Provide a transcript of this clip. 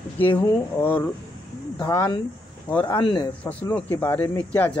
गेहूं और धान और अन्य फसलों के बारे में क्या।